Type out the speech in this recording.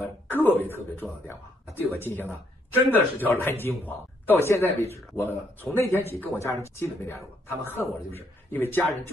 特别特别重要的电话，对我进行了真的是叫蓝金黄。到现在为止，我从那天起跟我家人基本没联络过，他们恨我的就是因为家人。